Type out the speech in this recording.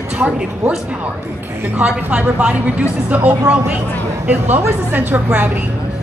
Targeted horsepower. The carbon fiber body reduces the overall weight. It lowers the center of gravity.